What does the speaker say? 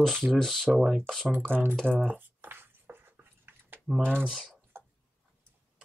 Use this like some kind men's.